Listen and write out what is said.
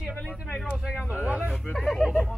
Ser väl inte med glasögon då eller? Jag byter på dem.